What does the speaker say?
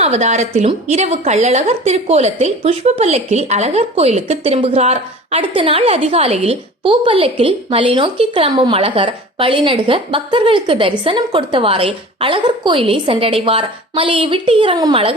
அவதாரத்திலும் இரவு கள்ளழகர் திருக்கோலத்தில் புஷ்ப பல்லக்கில் அழகர் கோயிலுக்கு திரும்புகிறார். அடுத்த நாள் அதிகாலையில் பூப்பல்லக்கில் மலை நோக்கி கிளம்பும் அழகர் வழிநடுக பக்தர்களுக்கு தரிசனம் கொடுத்தவாறே அழகர் கோயிலை சென்றடைவார். மலையை விட்டு இறங்கும் அழகர்.